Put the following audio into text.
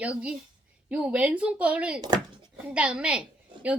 여기 요 왼손 거를 한 다음에.